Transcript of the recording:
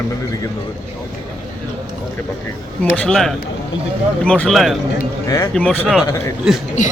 കണ്ടിരിക്കുന്നത്. ഓക്കെ, ബാക്കി. ഇമോഷണലായ, ഇമോഷണലായ, ഇമോഷണലാണ്.